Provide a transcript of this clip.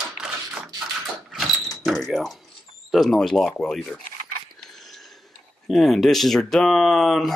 There we go. Doesn't always lock well either. And dishes are done.